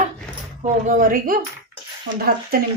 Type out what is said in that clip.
ಹೋಗೋವರೆಗೂ ಒಂದು 10 ನಿಮಿಷ.